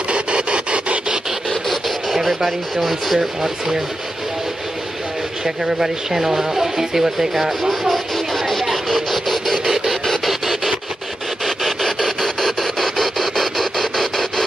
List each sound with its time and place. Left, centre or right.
0.1 s rub: right
1.7 s speech: centre
5.6 s speech: centre
7.9 s vehicle: centre
10.2 s a sound: centre